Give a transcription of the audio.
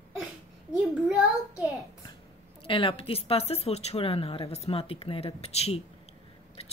You broke it. Էլա, պիտի սպասես, որ չորանա արևս մատիկները փչի։